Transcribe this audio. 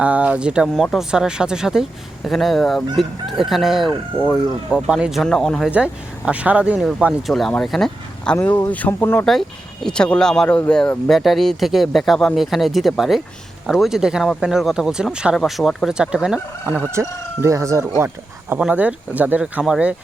যেটা মোটর ছাড়ার সাথে সাথেই এখানে ওই পানির ঝর্ণা অন হয়ে যায় আর সারাদিন পানি চলে আমার এখানে। আমি ওই সম্পূর্ণটাই ইচ্ছা করলে আমার ওই ব্যাটারি থেকে ব্যাকআপ আমি এখানে দিতে পারি। আর ওই যে দেখেন আমার প্যানেলের কথা বলছিলাম, 550 ওয়াট করে চারটে প্যানেল, মানে হচ্ছে 2000 ওয়াট। আপনাদের যাদের খামারে